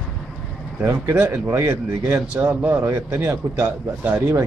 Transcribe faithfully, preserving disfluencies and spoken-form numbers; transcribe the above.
تمام كده. الريه اللي جاية ان شاء الله الريه الثانية كنت تقريبا.